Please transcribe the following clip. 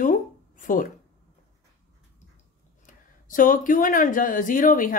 Q4. So Q1 on 0 we have.